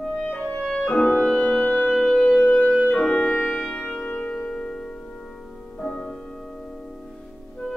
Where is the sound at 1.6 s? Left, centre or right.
Left.